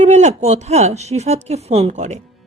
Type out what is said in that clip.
বেলা কথা সিফাতকে ফোন করে।